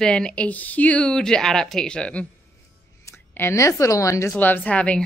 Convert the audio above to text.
Been a huge adaptation. And this little one just loves having